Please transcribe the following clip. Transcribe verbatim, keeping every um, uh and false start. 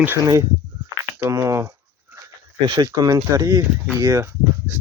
Тому пишіть коментарі і.